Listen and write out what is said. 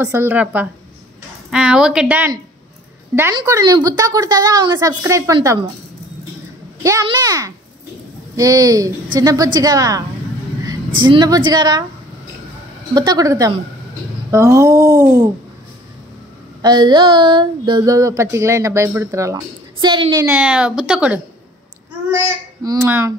சொல்கிறப்பா. ஆ okay, ton ton கொடு. நீ புத்தா கொடுத்தா தான் அவங்க சப்ஸ்கிரைப் பண்ணித்தாமோ. ஏ அம்மே, ஏய் சின்ன பூச்சிக்காரா, சின்ன பூச்சிக்காரா, புத்தா கொடுக்குதாமோ. ஓ அதோ பார்த்தீங்களா, என்னை பயப்படுத்துறலாம். சரி, நீ புத்த கொடு.